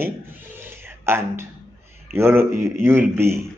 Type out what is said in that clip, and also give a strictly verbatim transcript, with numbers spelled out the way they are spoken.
And you, you will be.